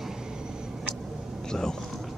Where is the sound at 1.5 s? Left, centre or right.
Centre.